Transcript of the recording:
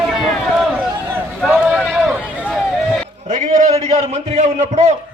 రఘువీరారెడ్డి గారు మంత్రిగా ఉన్నప్పుడు.